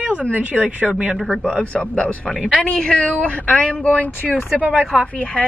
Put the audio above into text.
nails, and then she like showed me under her glove, so that was funny. Anywho, I am going to sip on my coffee, head